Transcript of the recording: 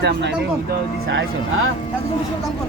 দাম নাই রে, হুদা হুদি চাইছো না।